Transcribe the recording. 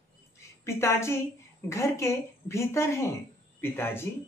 पिताजी घर के भीतर हैं। पिताजी।